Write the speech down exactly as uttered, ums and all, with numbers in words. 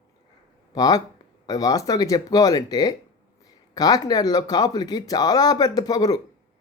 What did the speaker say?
పాక్ వాస్తవంగా చెప్పుకోవాలంటే కాకినాడలో కాపులకి చాలా పెద్ద పొగరు.